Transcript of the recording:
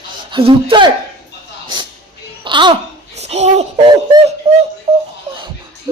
दुखतंय. आ. हो, हो, हो, हो.